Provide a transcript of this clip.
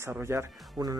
Desarrollar una